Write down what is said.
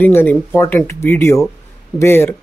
An important video where